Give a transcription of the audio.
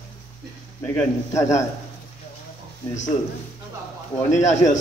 每个女太太、女士，我念下去的。